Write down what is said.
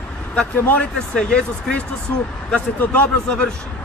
Dakle, molite se Jezus Kristusu da se to dobro završi.